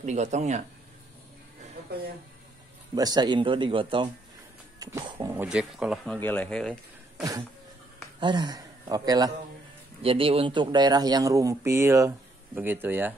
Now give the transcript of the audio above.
Digotongnya. Apanya? Bahasa Indo digotong. Ojek kalau ngegelehe. Aduh, oke lah. Jadi untuk daerah yang rumpil begitu ya.